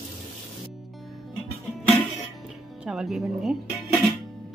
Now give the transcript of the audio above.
चावल भी बन गए।